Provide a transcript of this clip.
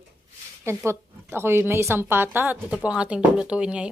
Yan po, ako'y may isang pata at ito po ang ating lulutuin ngayon.